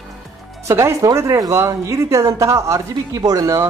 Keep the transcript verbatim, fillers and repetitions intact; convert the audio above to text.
So guys, ನೋಡಿದ್ರೆ ಅಲ್ವಾ, ಈ ರೀತಿಯಾದಂತಹ R G B keyboard ಅನ್ನ.